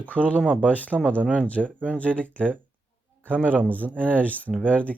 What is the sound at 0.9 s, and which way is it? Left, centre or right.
Speech, left.